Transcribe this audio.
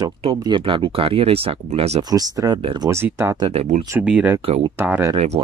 Octombrie, în planul carierei se acumulează frustrări, nervozitate, nemulțumire, căutare, revoltare.